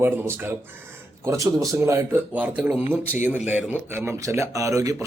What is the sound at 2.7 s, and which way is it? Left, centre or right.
Speech, right.